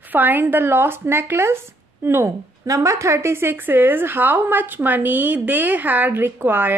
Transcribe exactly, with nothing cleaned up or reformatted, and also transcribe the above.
Find the lost necklace? No. Number thirty-six is how much money they had required.